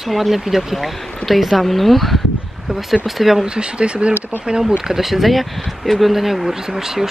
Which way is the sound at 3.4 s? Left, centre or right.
Right.